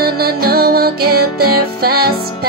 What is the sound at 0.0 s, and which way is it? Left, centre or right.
Music, right.